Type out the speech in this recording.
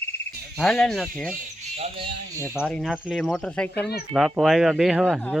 હાલ હાલ નથી હે. એ ભારી નાખલી મોટરસાઇકલમાં. બાપુ આવ્યા બે હવા. જો.